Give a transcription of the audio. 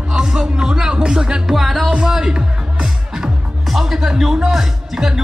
Ông không nhún là ông không được nhận quà đâu ông ơi. Ông chỉ cần nhún thôi, chỉ cần nhún.